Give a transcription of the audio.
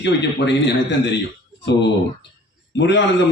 வைக்க போறீங்கன்னு எனக்கு தான் தெரியும். ஸோ முருகானந்தம்.